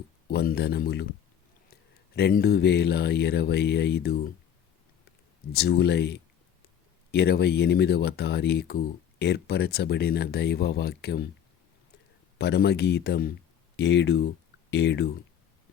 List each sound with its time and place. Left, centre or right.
0.3 s speech: left
2.1 s speech: left
5.5 s speech: left
12.4 s speech: left